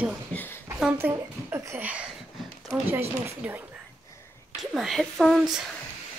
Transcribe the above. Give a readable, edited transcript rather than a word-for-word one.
Don't think, okay, don't judge me for doing that. Get my headphones.